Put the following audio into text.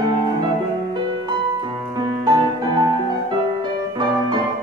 (no speech)